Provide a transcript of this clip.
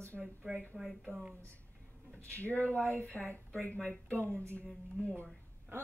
Might break my bones, but your life hack break my bones even more.